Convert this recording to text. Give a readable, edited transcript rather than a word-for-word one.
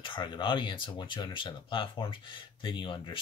Target audience. And once you understand the platforms, then you understand.